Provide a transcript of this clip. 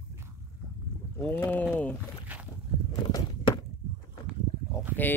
Ungu. Oke.